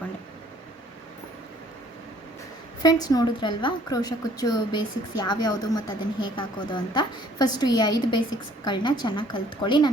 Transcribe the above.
Friends, ನೋಡಿದ್ರಲ್ವಾ crochet ಕುಚ್ಚು basics ಯಾವ್ಯಾವುದು ಮತ್ತು ಅದನ್ನು ಹೇಗೆ ಹಾಕೋದು ಅಂತ. ಫಸ್ಟು ಈ 5 ಬೇಸಿಕ್ಸ್ಗಳನ್ನ ಚೆನ್ನಾಗಿ ಕಲ್ತ್ಕೊಳ್ಳಿ. ನಾನು.